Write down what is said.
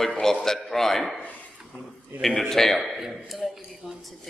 People off that train into town. The lady behind said.